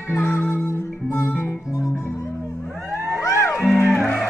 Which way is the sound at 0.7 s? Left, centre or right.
Left.